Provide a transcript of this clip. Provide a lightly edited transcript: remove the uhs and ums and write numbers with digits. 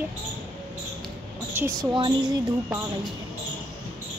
अच्छी सुहानी सी धूप आ गई है।